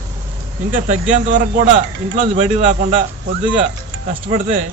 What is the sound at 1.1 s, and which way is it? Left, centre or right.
Speech, right.